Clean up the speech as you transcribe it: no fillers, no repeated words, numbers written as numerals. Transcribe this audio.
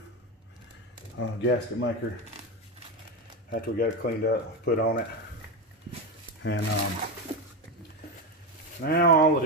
Gasket maker. After we got it cleaned up, put on it. And now all it